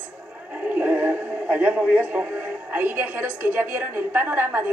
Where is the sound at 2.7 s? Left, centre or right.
Right.